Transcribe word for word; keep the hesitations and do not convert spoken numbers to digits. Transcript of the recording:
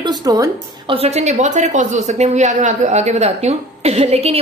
To stone. Obstruction के बहुत सारे कॉज हो सकते हैं, वो भी आगे आगे, आगे बताती हूँ, लेकिन।